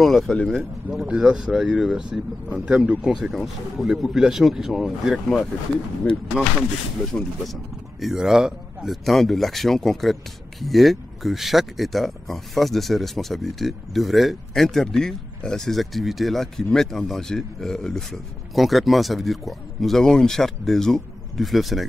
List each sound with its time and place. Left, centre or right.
0.0 s speech: centre
1.0 s speech: centre
6.0 s speech: left
7.1 s speech: centre
8.0 s speech: centre